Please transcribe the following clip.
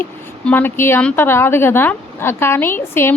మనకి అంత రాదు కదా, కానీ సేమ్.